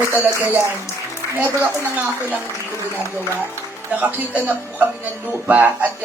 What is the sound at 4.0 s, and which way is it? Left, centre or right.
A man's voice, right.